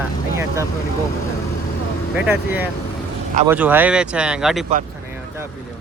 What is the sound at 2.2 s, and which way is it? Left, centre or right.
Speech, centre.